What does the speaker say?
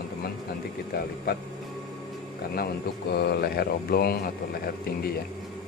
Teman-teman, nanti kita lipat karena untuk leher oblong atau leher tinggi ya.